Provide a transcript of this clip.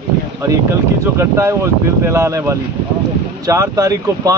और ये कल की जो घटना है वो दिल दहलाने वाली है। 4 तारीख को 5।